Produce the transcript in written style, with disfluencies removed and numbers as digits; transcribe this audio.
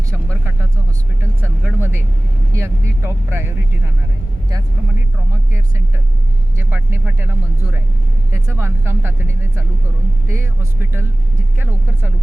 100 खाटाचं hospital चंदगडमध्ये ही अगदी top priority राहणार आहे. त्याचप्रमाणे trauma care centre जे पाटणे फाट्याला मंजूर आहे, त्याचं बांधकाम तातडीने चालू करून ते हॉस्पिटल जितक्या लवकर चालू.